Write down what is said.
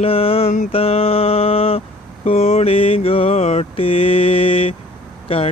కూడిగొట్టి.